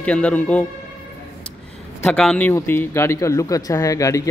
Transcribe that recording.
के अंदर उनको थकान नहीं होती, गाड़ी का लुक अच्छा है, गाड़ी के।